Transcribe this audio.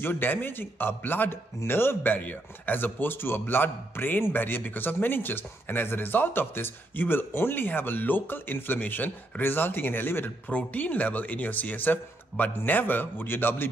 You're damaging a blood nerve barrier as opposed to a blood brain barrier because of meninges. And as a result of this, you will only have a local inflammation resulting in elevated protein level in your CSF, but never would your